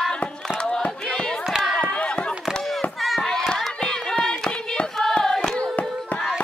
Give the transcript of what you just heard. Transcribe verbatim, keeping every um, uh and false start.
Our I have been waiting for you.